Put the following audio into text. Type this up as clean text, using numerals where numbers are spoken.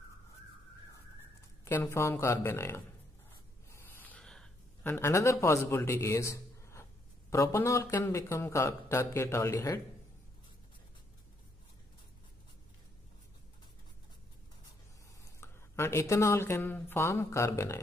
can form carbanion. And another possibility is propanol can become tartrate aldehyde and ethanol can form carbanion.